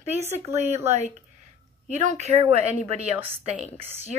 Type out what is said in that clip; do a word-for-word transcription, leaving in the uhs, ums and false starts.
Basically, like, you don't care what anybody else thinks. You're